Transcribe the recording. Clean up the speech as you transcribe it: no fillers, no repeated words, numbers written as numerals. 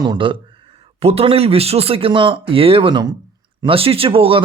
പുത്രനിൽ വിശ്വസിക്കുന്ന ഏവനും നശിച്ചു പോകാതെ.